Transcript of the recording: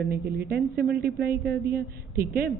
करने के लिए 10 से मल्टीप्लाई कर दिया, ठीक है।